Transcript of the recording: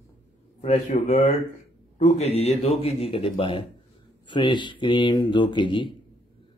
Fresh yogurt 2 kg, ये 2 kg का डिब्बा है। Fresh cream 2 kg।